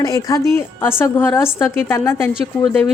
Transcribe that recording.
एखादी असं घर असतं की त्यांना त्यांची कुळदेवी.